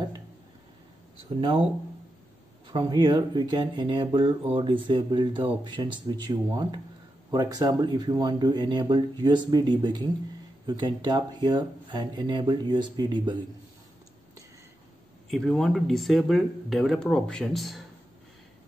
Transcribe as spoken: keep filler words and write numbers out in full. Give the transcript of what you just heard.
So now from here you can enable or disable the options which you want. For example, if you want to enable U S B debugging, you can tap here and enable U S B debugging. If you want to disable developer options,